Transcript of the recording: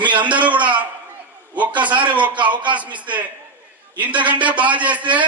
మీ అందరూ కూడా ఒక్కసారి ఒక్క అవకాశం ఇస్తే, ఇంతకంటే బాగా చేస్తే.